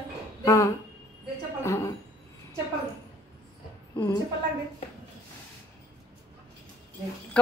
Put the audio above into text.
हाँ। दे चप्पल। हाँ। चप्पल। चप्पल लग दे।